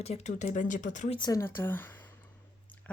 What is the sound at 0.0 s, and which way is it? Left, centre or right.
Speech, left.